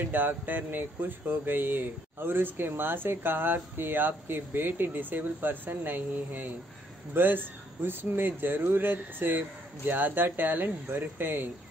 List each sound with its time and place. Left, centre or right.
0.0 s speech: right